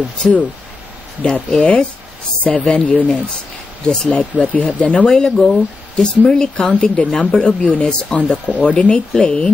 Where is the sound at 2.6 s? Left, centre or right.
Centre.